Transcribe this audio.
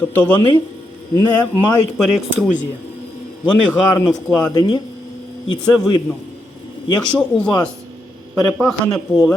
Тобто вони не мають переекструзії. Вони гарно вкладені, і це видно. Якщо у вас перепахане поле,